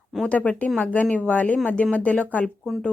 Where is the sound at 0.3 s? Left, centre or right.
Left.